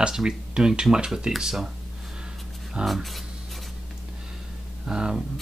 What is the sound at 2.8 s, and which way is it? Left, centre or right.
Speech, centre.